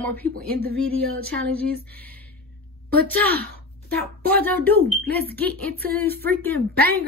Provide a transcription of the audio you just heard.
More people in the video challenges. But y'all, without further ado, let's get into this freaking banger.